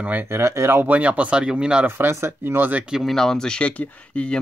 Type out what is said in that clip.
Não é? Era a Albânia a passar e eliminar a França e nós é que eliminávamos a Chéquia e íamos.